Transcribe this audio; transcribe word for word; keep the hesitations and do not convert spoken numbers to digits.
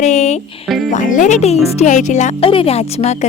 വളരെ ടേസ്റ്റി ആയിട്ടുള്ള ഒരു രാജ്മ.